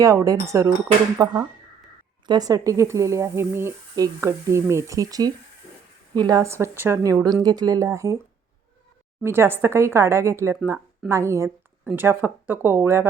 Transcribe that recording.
आवडेल जरूर करून पहा. त्यासाठी घेतलेली आहे मी एक गड्डी मेथीची. हिला स्वच्छ निवडून घेतलेलं आहे. मी जास्त काही काड्या घेतल्यात नाही आहेत, ज्या फक्त कोवळ्या.